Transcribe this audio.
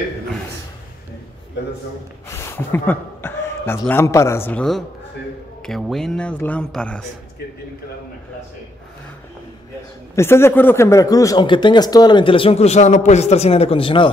Las lámparas, ¿verdad? Sí. Qué buenas lámparas. Es que tienen que dar una clase. ¿Estás de acuerdo que en Veracruz, aunque tengas toda la ventilación cruzada, no puedes estar sin aire acondicionado?